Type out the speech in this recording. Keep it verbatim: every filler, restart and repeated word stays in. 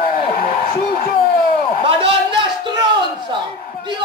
Suso! Madonna stronza! Dio.